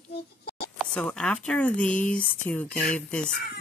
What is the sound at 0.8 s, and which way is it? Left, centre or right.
Speech, centre.